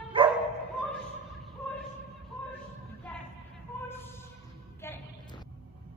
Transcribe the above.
Push, push, push, get it. Push, get it.